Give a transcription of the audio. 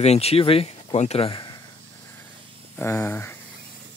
Preventiva aí contra a